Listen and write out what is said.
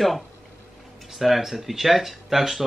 Стараемся отвечать. Так что